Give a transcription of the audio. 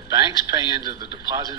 Banks pay into the deposit.